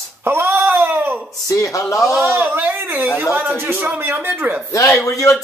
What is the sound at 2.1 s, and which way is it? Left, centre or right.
Speech, right.